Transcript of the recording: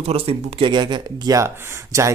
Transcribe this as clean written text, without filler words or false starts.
थोड़ा सा इम्प्रूव किया गया जाएगा।